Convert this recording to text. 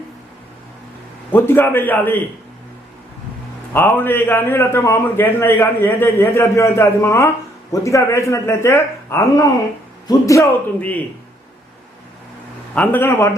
కొద్దిగా వేయాలి. ఆవు నెయ్యి కానీ లేకపోతే మామూలు గేదె నెయ్యి కానీ ఏ ద్రవ్యం అయితే అది మనం కొద్దిగా వేసినట్లయితే అన్నం శుద్ధి అవుతుంది. అందుకని.